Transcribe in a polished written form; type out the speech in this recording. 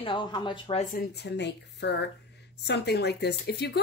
Know how much resin to make for something like this. If you go